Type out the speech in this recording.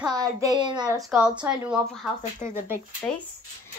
Because they didn't let us go outside in Waffle House if there's a big space.